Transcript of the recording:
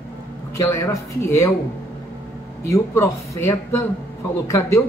Porque ela era fiel. E o profeta falou: cadê o